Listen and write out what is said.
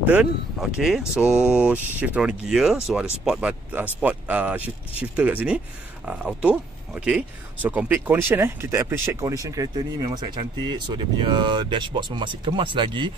Button. Okay, so Shiftronic gear. So ada sport shifter kat sini, auto. Okay, so complete condition eh. Kita appreciate condition kereta ni memang sangat cantik. So dia punya dashboard semua masih kemas lagi.